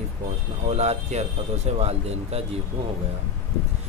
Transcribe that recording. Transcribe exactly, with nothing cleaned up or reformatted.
पहुंचना, औलाद की हरकतों से वालिदैन का अजीब मुँह हो गया।